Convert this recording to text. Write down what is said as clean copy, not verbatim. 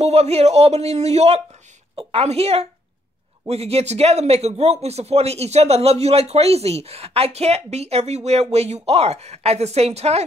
Move up here to Albany, New York? I'm here. We could get together, make a group. We support each other. I love you like crazy. I can't be everywhere where you are. At the same time,